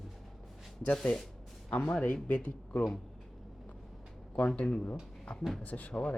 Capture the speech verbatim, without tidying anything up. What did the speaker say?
যাতে আমার এই ব্যতিক্রম কন্টেন্টগুলো আপনার কাছে সবার।